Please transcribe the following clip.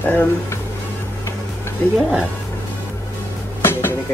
But yeah, we're going to go.